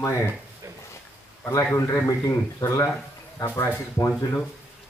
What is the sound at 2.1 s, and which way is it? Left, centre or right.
Speech, left.